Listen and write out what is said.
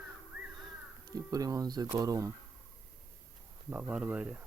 কি পরিমাণ যে গরম বাবার বাইরে।